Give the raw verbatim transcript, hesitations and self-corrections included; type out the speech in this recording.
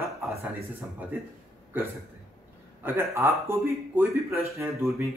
आसानी से संपादित कर सकते हैं। अगर आपको भी कोई भी प्रश्न है दूरबीन।